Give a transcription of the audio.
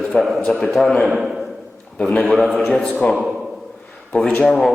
Zapytane pewnego razu dziecko powiedziało.